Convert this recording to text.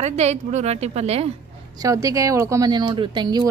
ಅರ್ಧ ಐತ್ ಬಿಡು ರೊಟ್ಟಿ ಪಲ್ಯ. ಸೌತೆಕಾಯಿ ಉಳ್ಕೊಂಬಂದೆ ನೋಡ್ರಿ ತಂಗಿ.